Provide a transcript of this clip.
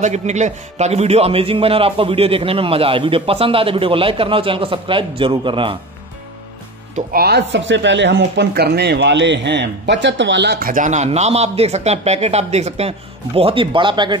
Gift निकले, ताकि video amazing बने और आपको वीडियो देखने में मजा आए। वीडियो पसंद आए तो वीडियो को लाइक करना और चैनल को सब्सक्राइब जरूर करना। तो आज सबसे पहले हम ओपन करने वाले हैं बचत वाला खजाना। नाम आप देख सकते हैं, पैकेट आप देख सकते हैं, बहुत ही बड़ा पैकेट।